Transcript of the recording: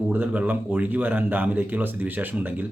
കൂടുതൽ വെള്ളം ഒഴുകി വരാൻ ഡാമിലേക്കുള്ള സ്ഥിതിവിശേഷം ഉണ്ടെങ്കിൽ.